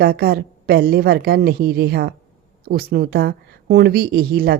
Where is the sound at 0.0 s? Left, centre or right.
Right.